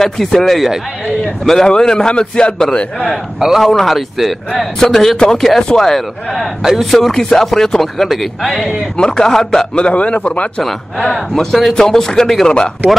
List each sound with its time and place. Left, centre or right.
0.0 s a man's voice: centre
3.3 s speech: centre
3.6 s speech: centre
6.6 s speech: centre
6.9 s speech: centre
8.9 s speech: left
9.8 s a man's voice: left
10.6 s a man's voice: centre